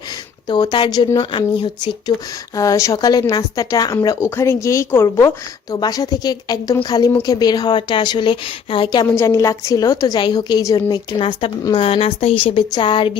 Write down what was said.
তো তার জন্য আমি হচ্ছে একটু সকালের নাস্তাটা আমরা ওখানে গিয়েই করব। তো বাসা থেকে একদম খালি মুখে বের হওয়াটা আসলে কেমন জানি লাগছিল। তো যাই হোক, এই জন্য একটু নাস্তা হিসেবে চা আর।